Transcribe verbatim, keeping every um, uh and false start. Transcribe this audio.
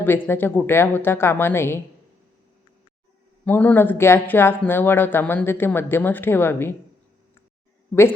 बेसनाच्या गुठळ्या होता कामा नये. म्हणूनच गॅसची आच न वाढवता मंद ते मध्यमच ठेवावी. बेसनाच्या.